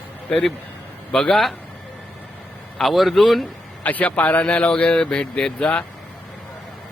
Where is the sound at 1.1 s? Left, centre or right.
Centre.